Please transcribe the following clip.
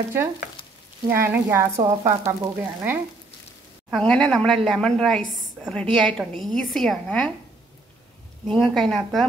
വെച്ച് ഞാൻ ഗ്യാസ് ഓഫാക്കാൻ പോവുകയാണ്. അങ്ങനെ നമ്മളെ lemon rice ready ആയിട്ടുണ്ട്. ഈസിയാണ്. നിങ്ങൾക്കതിനകത്ത്